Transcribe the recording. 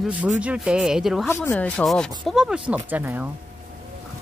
물 줄 때 애들을 화분에서 뽑아볼 순 없잖아요.